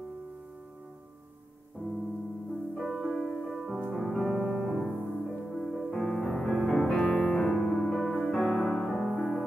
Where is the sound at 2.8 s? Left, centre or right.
Centre.